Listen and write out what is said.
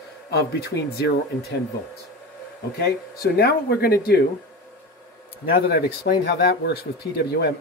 of between 0 and 10 volts. Okay, so now what we're going to do, now that I've explained how that works with PWM,